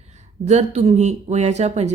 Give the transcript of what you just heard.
जर तुम्ही वयाच्या